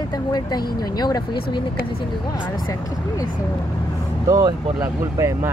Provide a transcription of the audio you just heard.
Vueltas, vueltas y ñoñógrafo, y eso viene casi siendo igual. O sea, ¿qué es eso? Todo es por la culpa de